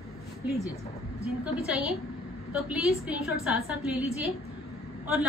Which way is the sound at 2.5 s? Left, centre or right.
Centre.